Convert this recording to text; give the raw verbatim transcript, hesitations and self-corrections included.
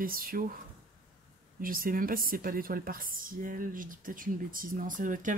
Spéciaux. Je sais même pas si c'est pas des toiles partielles, je dis peut-être une bêtise. Non, ça doit être.